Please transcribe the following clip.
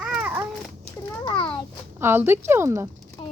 Aa, şuna bak. Aldık ya ondan.